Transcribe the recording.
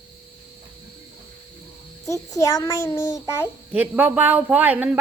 สีเขียวไม่มีได เฮ็ดเบาๆ พอให้มัน